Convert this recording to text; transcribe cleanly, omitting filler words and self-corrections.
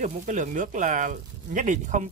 Được một cái lượng nước là nhất định không.